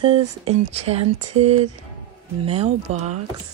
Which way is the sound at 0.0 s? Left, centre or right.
Centre.